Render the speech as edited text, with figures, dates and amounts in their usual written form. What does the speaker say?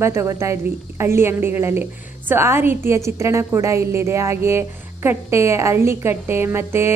ತಗೋತಾ ಇದ್ವಿ ಹಳ್ಳಿ ಅಂಗಡಿಗಳಲ್ಲಿ. ಸೊ ಆ ರೀತಿಯ ಚಿತ್ರಣ ಕೂಡ ಇಲ್ಲಿದೆ. ಹಾಗೆ ಕಟ್ಟೆ, ಹಳ್ಳಿ ಕಟ್ಟೆ ಮತ್ತು.